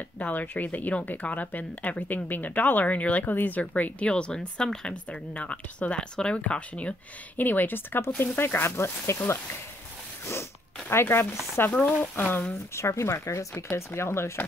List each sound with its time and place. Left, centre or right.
0.2 s speech: left
4.1 s speech: left
7.3 s speech: left
10.9 s speech: left
12.7 s speech: left